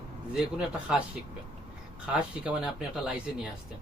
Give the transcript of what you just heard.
যে কোনো একটা কাজ শিখবেন। কাজ শিখা মানে আপনি একটা লাইসেন্স নিয়ে আসছেন।